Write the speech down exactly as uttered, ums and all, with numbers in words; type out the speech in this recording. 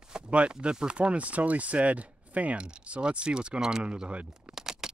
But the performance totally said fan. So let's see what's going on under the hood.